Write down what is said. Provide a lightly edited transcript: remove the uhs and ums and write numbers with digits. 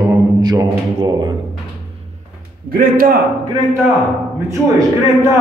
John Volan. Greta, Greta, me čuješ, Greta?